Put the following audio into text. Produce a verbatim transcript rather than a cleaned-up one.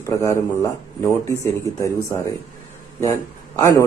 പ്രകാരമുള്ള നോട്ടീസ് എനിക്ക് തരൂ സാറേ. ഞാൻ ആ.